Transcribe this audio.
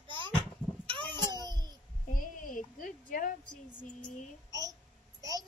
8. Hey, good job, Zizi. 8.